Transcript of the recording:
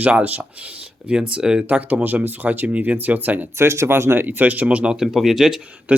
Żalsza. Więc tak to możemy, słuchajcie, mniej więcej oceniać. Co jeszcze ważne i co jeszcze można o tym powiedzieć, to jest